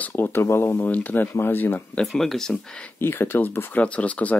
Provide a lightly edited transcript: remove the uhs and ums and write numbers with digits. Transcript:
От рыболовного интернет-магазина F-Magazine, и хотелось бы вкратце рассказать.